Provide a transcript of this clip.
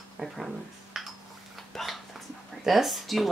I promise. Oh, that's not right. This? Do you